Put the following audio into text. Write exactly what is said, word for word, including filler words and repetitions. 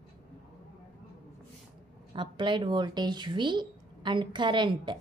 Applied voltage V and current.